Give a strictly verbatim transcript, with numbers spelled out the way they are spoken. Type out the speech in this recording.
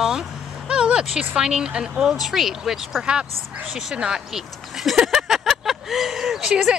Home. Oh, look, she's finding an old treat, which perhaps she should not eat. She is.